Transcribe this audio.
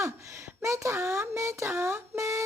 แม่จ๋าแม่จ๋าแม่